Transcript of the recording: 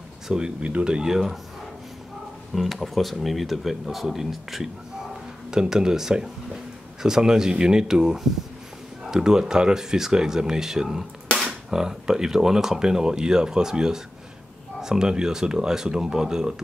So we do the ear. Of course, maybe the vet also didn't treat. Turn to the side. So sometimes you need to do a thorough physical examination. But if the owner complains about ear, of course, sometimes we also don't, I also don't bother to.